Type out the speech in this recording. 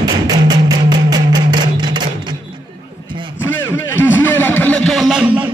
Sule, DCO na kallon ka wallahi.